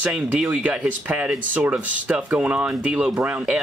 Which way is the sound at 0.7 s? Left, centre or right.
Centre.